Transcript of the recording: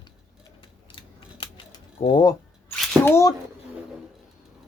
Go shoot.